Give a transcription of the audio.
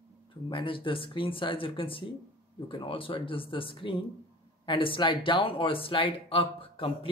To manage the screen size, you can see you can also adjust the screen and slide down or slide up completely.